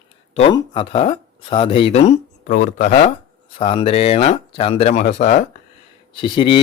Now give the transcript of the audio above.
ത്വം അഥ സാധയിതും പ്രവൃത്തഃ സാന്ദ്രേണ ചാന്ദ്രമഹസ.